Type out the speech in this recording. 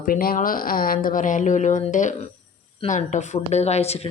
പിന്നെ ഞങ്ങൾ എന്താ പറയുക, ലുലുവിന്റെ നിന്നാണ് കേട്ടോ ഫുഡ് കഴിച്ചിട്ടുണ്ട്.